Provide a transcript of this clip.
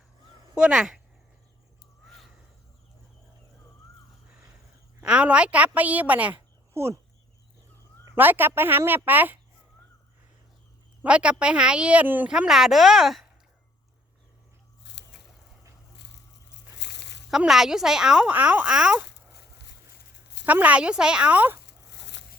พูดน่ะ เอาร้อยกลับไปอีกบ่เนี่ยพูด ร้อยกลับไปหาแม่ไป ร้อยกลับไปหาเอียนคำลาเด้อ คำลาอยู่ใส่เอาเอาเอา คำลาอยู่ใส่เอา